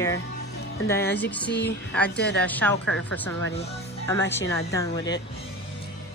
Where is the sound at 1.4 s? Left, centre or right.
Left.